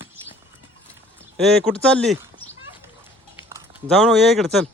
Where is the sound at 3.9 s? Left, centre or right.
Centre.